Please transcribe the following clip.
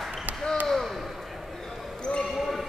Go! Go, boys.